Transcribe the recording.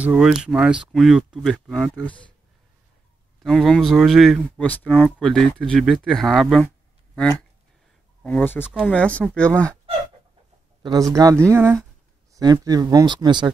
Hoje mais com o YouTuber Plantas. Então vamos hoje mostrar uma colheita de beterraba, né? Como vocês começam pelas galinhas, né? Sempre vamos começar.